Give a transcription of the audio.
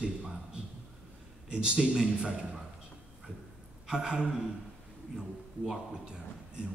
State violence and state manufactured violence, right? How do we, walk with them and